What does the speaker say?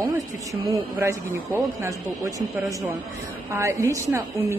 Полностью, чему врач-гинеколог наш был очень поражен. А лично у меня